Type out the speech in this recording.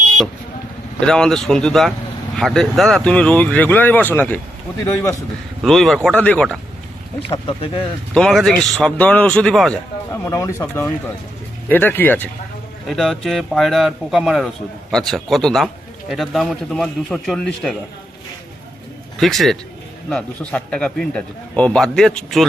এটা আমাদের সন্তুদা হাটে। দাদা, তুমি রেগুলারই বসো নাকি? প্রতি রবিবার শুধু। রবিবার কটা দিয়ে কটা? ওই 7টা থেকে। তোমার কাছে কি সব ধরনের ওষুধই পাওয়া যায়? হ্যাঁ, মোটামুটি সব ধরনেরই পাওয়া যায়। এটা কি আছে? এটা হচ্ছে পায়রার পোকা মারার ওষুধ। আচ্ছা, কত দাম? এটার দাম হচ্ছে তোমার 240 টাকা। Fixed rate? না, 260 টাকা প্রিন্ট আছে। ও, বাদ দিয়ে।